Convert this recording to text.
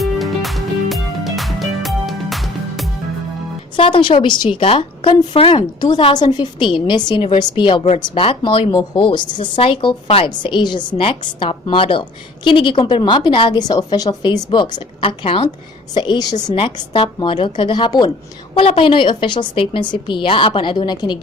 Sa atong showbiz chika, confirmed 2015 Miss Universe Pia Wurtzbach mao'y mo-host sa Cycle 5 sa Asia's Next Top Model. Kini gikumpirma pinaagi sa official Facebook account sa Asia's Next Top Model kagahapon. Wala pa hinoy official statement si Pia apan aduna kini.